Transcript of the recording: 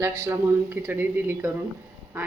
लक्षला म्हणून खिचडी दिली करून.